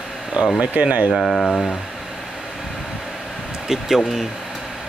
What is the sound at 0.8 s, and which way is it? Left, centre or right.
Speech, right.